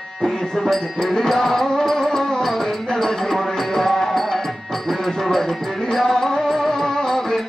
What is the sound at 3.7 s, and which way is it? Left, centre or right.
Music, centre.